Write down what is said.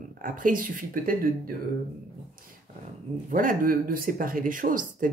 Après, il suffit peut-être voilà, de séparer les choses.